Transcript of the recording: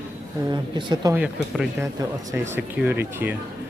Після того, як ви пройдете оцей security.